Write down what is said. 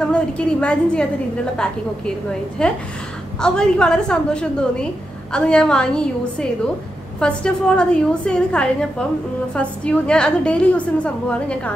നമ്മൾ ഒരിക്കലും ഇമാജിൻ ചെയ്യാത്ത രീതിയിലുള്ള പാക്കിംഗ് ഒക്കെ ആയിരുന്നു അതിന്റെ. അപ്പോൾ എനിക്ക് വളരെ സന്തോഷം തോന്നി. അത് ഞാൻ വാങ്ങി യൂസ് ചെയ്തു. First of all അത് യൂസ് ചെയ്ത് കഴിഞ്ഞപ്പം ഞാൻ അത് ഡെയിലി യൂസ് ചെയ്യുന്ന സംഭവമാണ്. ഞാൻ.